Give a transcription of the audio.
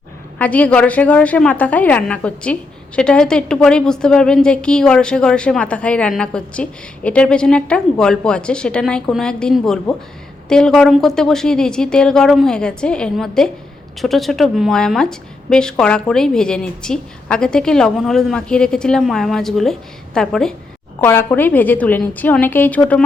আজকে গরসে গরসে মাথা খাই রান্না করছি, সেটা হয়তো একটু পরেই বুঝতে পারবেন যে কি গরসে গরসে মাথা খাই রান্না করছি। এটার পেছনে একটা গল্প আছে, সেটা নাই কোনো একদিন বলবো। তেল গরম করতে বসিয়ে দিয়েছি, তেল গরম হয়ে গেছে। এর মধ্যে ছোট ছোট ময়া মাছ বেশ কড়া করেই ভেজে নিচ্ছি। আগে থেকে লবণ হলুদ মাখিয়ে রেখেছিলাম ময়া মাছগুলো, তারপরে কড়া করেই ভেজে তুলে নিচ্ছি। অনেকে এই ছোটো